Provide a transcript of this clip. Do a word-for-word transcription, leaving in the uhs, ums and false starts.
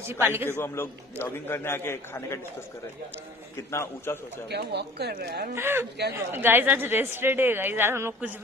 पानी के देखो, हम लोग जॉगिंग करने आके खाने का डिस्कस कर रहे हैं। कितना ऊंचा सोचा है। क्या वॉक कर रहा है यार, क्या? गाइस, आज रेस्टेड है गाइस, आज हम लोग कुछ।